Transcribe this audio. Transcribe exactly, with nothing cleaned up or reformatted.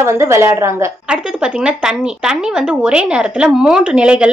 வந்து விளையாடுறாங்க. அடுத்தது பாத்தீங்கன்னா தண்ணி. தண்ணி வந்து ஒரே நேரத்துல மூன்று நிலைகள்.